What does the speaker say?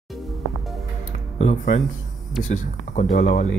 Hello friends, this is Akande Olawale.